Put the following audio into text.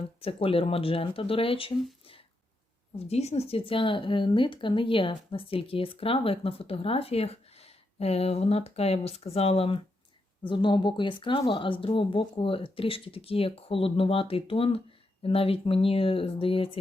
Це колір маджента, до речі. В дійсності ця нитка не є настільки яскрава, як на фотографіях. Вона така, я би сказала, з одного боку яскрава, а з другого боку трішки такий, як холоднуватий тон. Навіть мені здається,